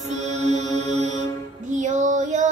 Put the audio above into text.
धियो.